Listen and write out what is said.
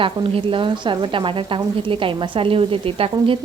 टाकून घेतलं, सर्व टमाटर टाकून घेतले, काही मसाले होते ते टाकून घेतले.